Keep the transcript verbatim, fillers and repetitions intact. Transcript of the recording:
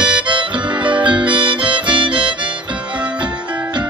(no speech)